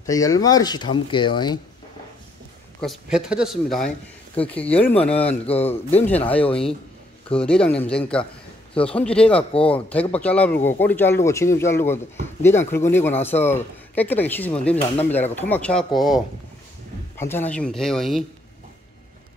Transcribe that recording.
자, 10마리씩 담을게요. 그래서 배 터졌습니다. 그 열면은 그 냄새 나요. 그 내장 냄새. 그러니까 손질해 갖고 대급박 잘라버리고 꼬리 자르고 지느러미 자르고 내장 긁어내고 나서 깨끗하게 씻으면 냄새 안 납니다. 그래갖고 토막 쳐갖고 반찬 하시면 돼요.